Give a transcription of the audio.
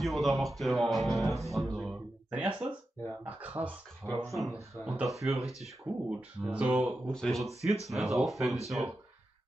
Oder macht der auch andere? Sein erstes? Ja. Ach krass. Ich glaube schon, dass Und dafür richtig gut. So gut produziert, ne? Ja, So aufwendig auch.